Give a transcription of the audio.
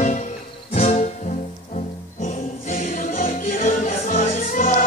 Ouvindo Ipirangas.